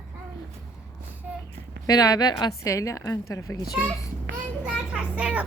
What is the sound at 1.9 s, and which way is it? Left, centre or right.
Speech, left.